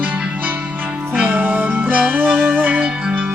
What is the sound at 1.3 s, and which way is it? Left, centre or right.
Music, right.